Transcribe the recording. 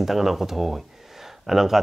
Tangana xoto hohoy. A nan xa.